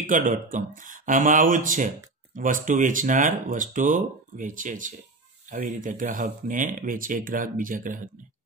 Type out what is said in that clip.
Quikr.com. આમાં આવું જ છે, વસ્તુ વેચનાર વસ્તુ વેચે છે, આવી રીતે ગ્રાહકને વેચે, ગ્રાહક બીજા ગ્રાહકને.